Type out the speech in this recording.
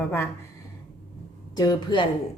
ว่า เจอเพื่อน